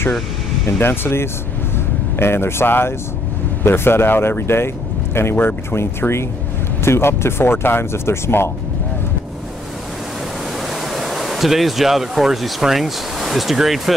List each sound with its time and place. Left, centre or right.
0.7 s speech: left
10.7 s speech: centre